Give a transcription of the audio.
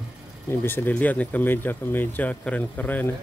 Ini bisa dilihat nih kemeja-kemeja keren-keren.